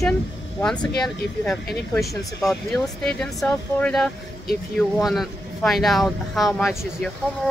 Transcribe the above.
Once again, if you have any questions about real estate in South Florida, if you want to find out how much is your home